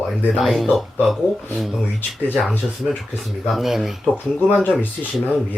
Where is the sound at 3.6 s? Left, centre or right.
Centre.